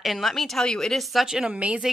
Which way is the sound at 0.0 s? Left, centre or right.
Centre.